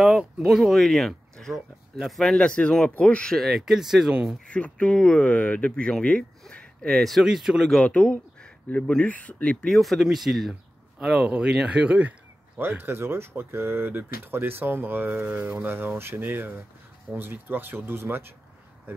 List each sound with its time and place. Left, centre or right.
0.5 s speech: centre
2.3 s speech: centre
3.3 s speech: centre
4.5 s speech: centre
6.5 s a sound: centre
6.9 s speech: centre
7.2 s speech: centre
7.8 s speech: centre
9.8 s speech: centre
11.2 s speech: right
12.5 s speech: right
17.1 s speech: centre
17.5 s speech: right